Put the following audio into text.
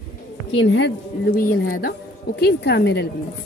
كاين هاد اللوين هذا وكاين كاميرا البنات.